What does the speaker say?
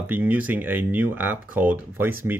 I've been using a new app called Voicemeeter.